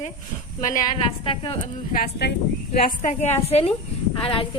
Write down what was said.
মানে আর রাস্তাকে আসেনি। আর আজকে।